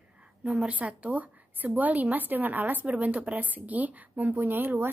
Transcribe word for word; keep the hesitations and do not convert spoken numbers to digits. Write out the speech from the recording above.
Nomor satu, sebuah limas dengan alas berbentuk persegi mempunyai luas.